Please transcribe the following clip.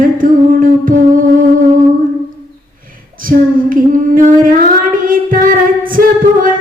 തൂണുപോൽ ചങ്കിന്നൊരാണി തറച്ച പോൽ.